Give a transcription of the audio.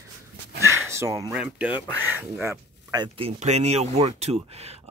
So I'm ramped up. Got, I think, plenty of work to